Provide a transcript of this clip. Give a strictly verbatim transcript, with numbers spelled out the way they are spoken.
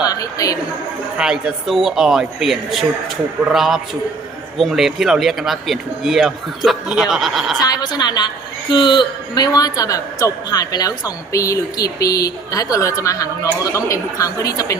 มาให้เต็ม ใครจะสู้ออยเปลี่ยนชุดทุกรอบชุดวงเล็บที่เราเรียกกันว่าเปลี่ยนทุกเยี่ยว ทุกเยี่ยว ใช่เพราะฉะนั้นนะ คือไม่ว่าจะแบบจบผ่านไปแล้ว สอง ปีหรือกี่ปี แต่ถ้าเกิดเราจะมาหาน้องๆเราก็ต้องเต็มทุกครั้งเพื่อที่จะเป็น